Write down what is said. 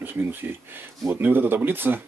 Плюс-минус ей. Вот. Ну и вот эта таблица.